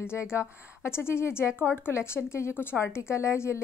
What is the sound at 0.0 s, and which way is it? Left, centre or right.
A woman's voice, left.